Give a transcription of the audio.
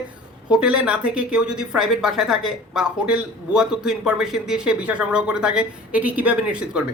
হোটেলে না থেকে কেউ যদি প্রাইভেট বাসায় থাকে বা হোটেল ভুয়া তথ্য ইনফরমেশন দিয়ে সে ভিসা সংগ্রহ করে থাকে, এটি কিভাবে নিশ্চিত করবে?